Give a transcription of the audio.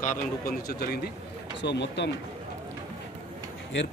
కార్లను రూపొందించడం జరిగింది. సో మొత్తం.